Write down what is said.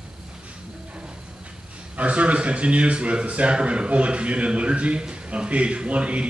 Our service continues with the Sacrament of Holy Communion Liturgy on page 180.